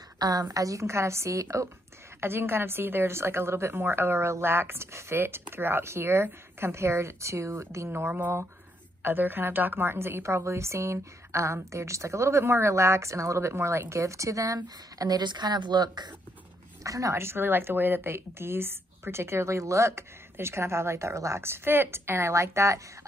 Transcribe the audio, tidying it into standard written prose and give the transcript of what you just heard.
As you can kind of see, they're just like a little bit more of a relaxed fit throughout here compared to the normal other kind of Doc Martens that you probably have seen. They're just like a little bit more relaxed and a little bit more like give to them. And they just kind of look, I don't know, I just really like the way that these particularly look. They just kind of have like that relaxed fit, and I like that.